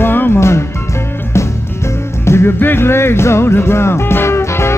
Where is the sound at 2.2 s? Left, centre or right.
Left.